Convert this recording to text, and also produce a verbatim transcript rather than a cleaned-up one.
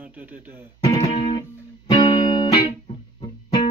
Da, da, da.